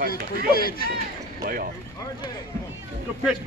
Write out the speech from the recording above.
Play off. Good pitch.